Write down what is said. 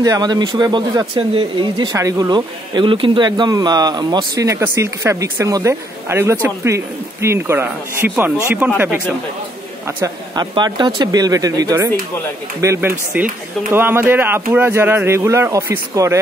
যে আমাদের মিশু ভাই বলতে চাচ্ছেন যে এই যে শাড়িগুলো, এগুলো কিন্তু একদম মসৃণ একটা সিল্ক ফ্যাব্রিক্সের মধ্যে, আর এগুলো হচ্ছে প্রিন্ট করা শিফন ফ্যাব্রিক্স। আচ্ছা, আর পাড়টা হচ্ছে বেলভেটের ভিতরে, ভেলভেট সিল্ক। তো আমাদের আপুরা যারা রেগুলার অফিস করে।